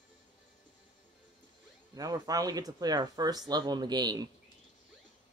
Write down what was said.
Now we're finally get to play our first level in the game.